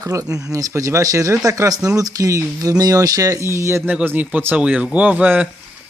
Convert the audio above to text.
Nie spodziewała się, że ta krasnoludki wymyją się i jednego z nich pocałuje w głowę.